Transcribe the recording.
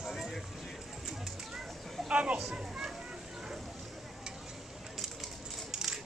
Amorcé.